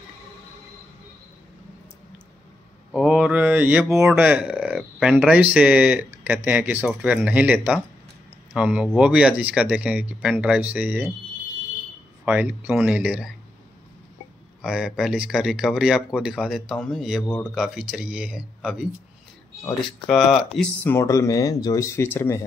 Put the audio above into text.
और ये board pen drive से कहते हैं कि सॉफ्टवेयर नहीं लेता। हम वो भी आज इसका देखेंगे कि पेन ड्राइव से ये फाइल क्यों नहीं ले रहा है। पहले इसका रिकवरी आपको दिखा देता हूँ मैं। ये बोर्ड का फीचर ये है अभी, और इसका इस मॉडल में जो इस फीचर में है।